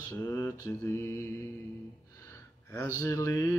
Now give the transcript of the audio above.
To thee, as they